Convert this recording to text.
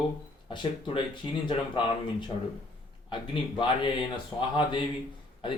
అశక్తుడై క్షీణించడం ప్రారంభించాడు. అగ్ని భార్య అయిన స్వాహాదేవి అది.